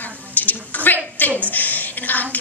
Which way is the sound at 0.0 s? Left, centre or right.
Left.